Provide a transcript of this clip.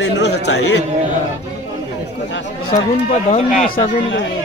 इनरो से चाहिए। शगुन पर धन दी शगुन।